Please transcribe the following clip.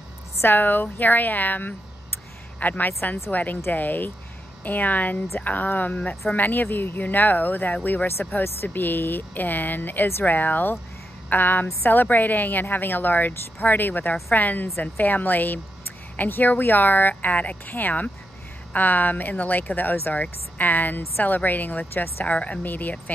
So here I am at my son's wedding day. And for many of you, you know that we were supposed to be in Israel celebrating and having a large party with our friends and family. And here we are at a camp in the Lake of the Ozarks and celebrating with just our immediate family.